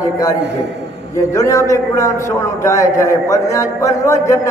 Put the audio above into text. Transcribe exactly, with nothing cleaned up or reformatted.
कारी खे जे दुनिया में कुरान सोहणो ठाहे ठाहे पढ़ंदो पढ़ंदो।